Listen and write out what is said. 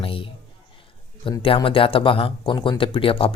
नाही आहे. पण त्यामध्ये आता पहा कोणकोणत्या PDF.